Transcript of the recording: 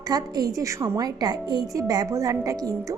অর্থাৎ এই যে সময়টা, এই যে ব্যবধানটা কিন্তু